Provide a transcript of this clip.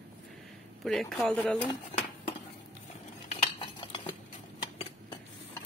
Buraya kaldıralım.